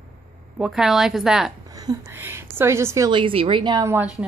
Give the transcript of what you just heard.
What kind of life is that? So I just feel lazy. Right now I'm watching